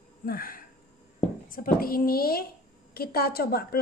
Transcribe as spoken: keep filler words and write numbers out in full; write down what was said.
Nah, seperti ini kita coba.